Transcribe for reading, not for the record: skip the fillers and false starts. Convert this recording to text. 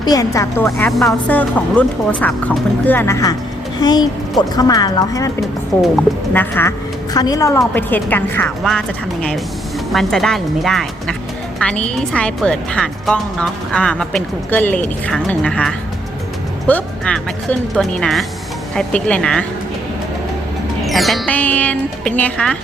เปลี่ยนจากตัวแอปเบราว์เซอร์ของรุ่นโทรศัพท์ของเพื่อนๆนะคะ ให้กดเข้ามาแล้วให้มันเป็นโคมนะคะ คราวนี้เราลองไป test กันค่ะว่าจะทำยังไง มันจะได้หรือไม่ได้นะคะอันนี้ชายเปิดผ่านกล้องเนาะมาเป็น Google Lens อีกครั้งหนึ่งนะคะ ปุ๊บมาขึ้นตัวนี้นะใช้ติ๊กเลยนะ แตนแตนแตนเป็นไงคะ?